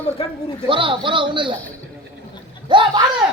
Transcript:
கண் புரியுது. போறா போறா, ஒண்ணும் இல்ல. ஏ பாரு.